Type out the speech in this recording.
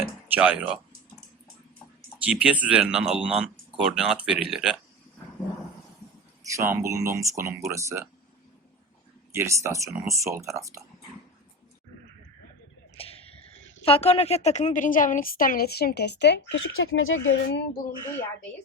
Gyro. GPS üzerinden alınan koordinat verileri. Şu an bulunduğumuz konum burası. Geri istasyonumuz sol tarafta. Falcon roket takımı 1. Aviyonik sistem iletişim testi. Küçükçekmece Gölü'nün bulunduğu yerdeyiz.